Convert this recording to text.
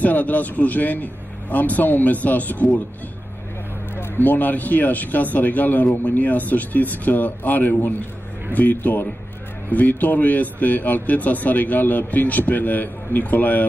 Seara, dragi clujeni, am să am un mesaj scurt. Monarhia și Casa Regală în România, să știți că are un viitor. Viitorul este Alteța sa Regală, Principele Nicolae.